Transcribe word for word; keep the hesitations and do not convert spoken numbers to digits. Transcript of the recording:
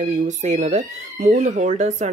Use ചെയ്യുന്നത്. മൂന്ന് ഹോൾഡേഴ്സാണ്.